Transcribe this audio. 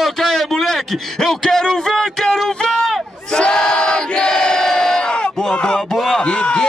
Aí, moleque! Eu quero ver, quero ver! Sangue! Boa, boa, boa!